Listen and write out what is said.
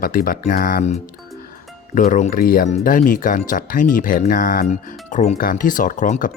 ปฏิบัติงาน โดยโรงเรียนได้มีการจัดให้มีแผนงาน โครงการที่สอดคล้องกับ